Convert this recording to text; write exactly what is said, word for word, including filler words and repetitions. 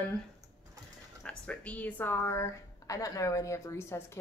That's what these are. I don't know any of the recess kids.